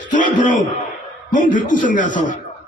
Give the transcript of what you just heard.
स्रोत भरावं म्हणून भिक्खू संघ असावा.